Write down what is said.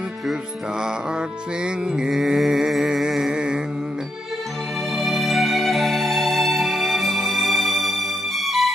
To start singing.